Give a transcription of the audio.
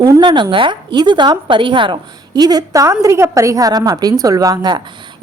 உண்ணணுங்க. இதுதான் பரிகாரம். இது தாந்திரிக பரிகாரம் அப்படின்னு சொல்லுவாங்க.